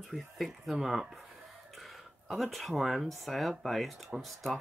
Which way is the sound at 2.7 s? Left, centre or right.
Centre.